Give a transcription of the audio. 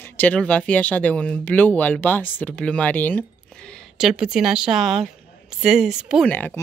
Cerul va fi așa de un blu albastru, blu marin. Cel puțin așa se spune acum.